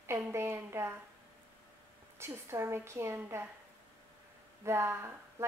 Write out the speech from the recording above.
And then to start making the